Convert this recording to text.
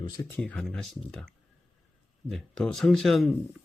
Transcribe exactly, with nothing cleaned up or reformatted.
세팅이 가능하십니다. 네, 더 상세한.